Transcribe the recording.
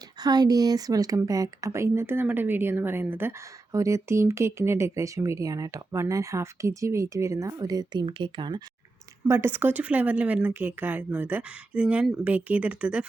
Hi dears, welcome back. അപ്പോൾ ഇന്നത്തെ നമ്മുടെ വീഡിയോ എന്ന് പറയുന്നത് ഒരു തീം കേക്കിന്റെ ഡെക്കറേഷൻ വീഡിയോ ആണ് കേട്ടോ. 1.5 kg weight വരുന്ന ഒരു തീം കേക്കാണ്. ബട്ടർ സ്കോച്ച് ഫ്ലേവറിൽ വരുന്ന കേക്കായിരുന്നു ഇത്. ഇത് ഞാൻ ബേക്ക് ചെയ്തെടുത്തത്.